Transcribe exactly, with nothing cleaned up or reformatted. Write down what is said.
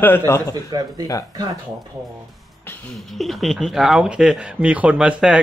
Specific gravity ครับ ค่าถอพอ อ่าโอเค มีคนมาแทรก